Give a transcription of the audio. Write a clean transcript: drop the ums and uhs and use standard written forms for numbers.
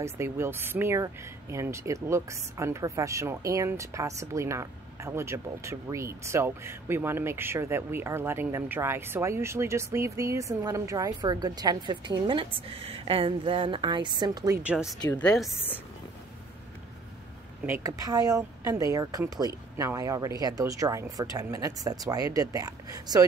They will smear and it looks unprofessional and possibly not eligible to read. So we want to make sure that we are letting them dry. So I usually just leave these and let them dry for a good 10-15 minutes. And then I simply just do this, make a pile, and they are complete. Now I already had those drying for 10 minutes. That's why I did that. So I